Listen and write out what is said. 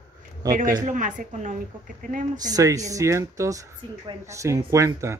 Pero es lo más económico que tenemos en la tienda. 650.